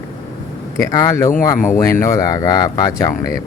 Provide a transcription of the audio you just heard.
ကဲအားလုံးဝမဝင်တော့တာကဘာကြောင့်လဲ။